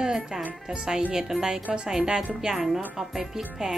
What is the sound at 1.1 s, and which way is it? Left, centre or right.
A woman's voice, centre.